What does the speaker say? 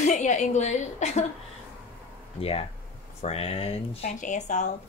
Yeah, English. Yeah. French. French ASL.